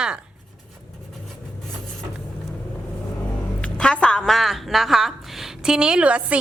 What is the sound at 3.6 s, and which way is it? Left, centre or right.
Music, centre.